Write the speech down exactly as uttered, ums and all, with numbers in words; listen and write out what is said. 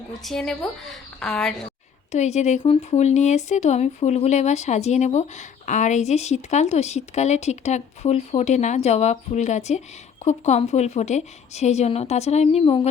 গুছিয়ে নেব। আর তো এই যে দেখুন ফুল নিয়ে এসছে, তো আমি ফুলগুলো এবার সাজিয়ে নেব। আর এই যে শীতকাল, তো শীতকালে ঠিকঠাক ফুল ফোটে না, জবা ফুল গাছে খুব কম ফুল ফোটে, সেই জন্য। তাছাড়া এমনি মঙ্গল।